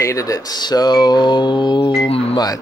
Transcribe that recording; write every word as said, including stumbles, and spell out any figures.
Hated it so much.